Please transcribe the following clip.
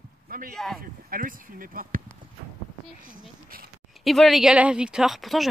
Non mais Aloïs il filmait pas. Et voilà les gars, la victoire. Pourtant,